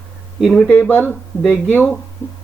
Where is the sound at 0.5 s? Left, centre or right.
Centre.